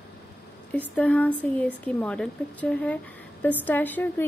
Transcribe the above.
इस तरह से ये इसकी मॉडल पिक्चर है। पिस्ताशियो।